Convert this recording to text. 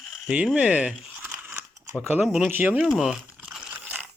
Değil mi? Bakalım bununki yanıyor mu?